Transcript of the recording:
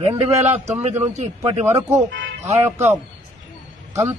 2009 నుంచి ఇప్పటి వరకు ఆ యొక్క కంత.